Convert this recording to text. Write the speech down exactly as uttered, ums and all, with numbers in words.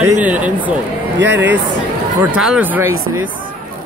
Not even an insult. Yeah, it is. For Tyler's race, it is.